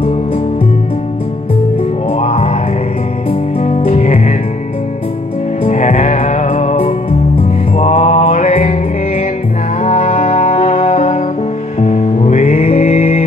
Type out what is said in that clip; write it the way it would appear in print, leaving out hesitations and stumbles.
For I can't help falling in love with.